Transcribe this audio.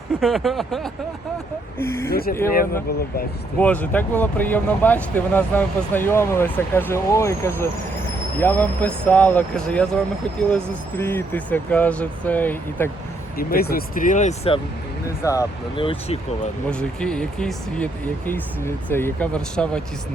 Дуже приємно було бачити. Боже, так було приємно бачити. Вона з нами познайомилася, каже, ой, каже, я вам писала, каже, я з вами хотіла зустрітися, каже, це і так. І ми зустрілися внезапно, неочікувано. Боже, який світ, це, яка Варшава тісна.